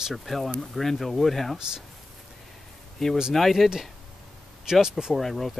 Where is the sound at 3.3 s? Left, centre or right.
Centre.